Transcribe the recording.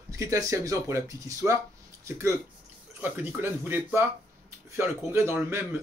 Ce qui est assez amusant pour la petite histoire, c'est que je crois que Nicolas ne voulait pas faire le congrès dans le même